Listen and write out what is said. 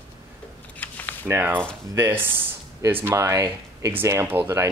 Now, this is my example that I